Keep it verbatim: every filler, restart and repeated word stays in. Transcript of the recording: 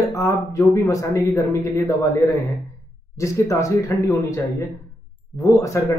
आप जो भी मसाने की गर्मी के लिए दवा ले रहे हैं जिसकी तासीर ठंडी होनी चाहिए, वो असर करना।